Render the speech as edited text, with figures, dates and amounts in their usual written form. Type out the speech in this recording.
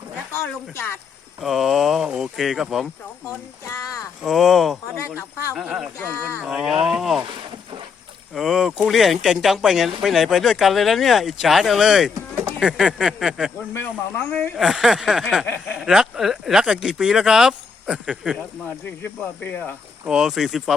แล้วก็ลุงจัด อ๋อโอเคครับผม สองคนจ้า โอ้ พอได้กับข้าวกินจ้า อ๋อ เออคู่นี้เห็นเก่งจังไปไงไปไหนไปด้วยกันเลยนะเนี่ยอิจฉาจังเลย คนไม่เอามามั้งไอ้ รักกันกี่ปีแล้วครับ รักมา40 กว่าปีอะ โอ้40กว่า